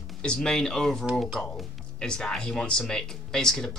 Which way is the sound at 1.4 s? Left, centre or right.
Centre.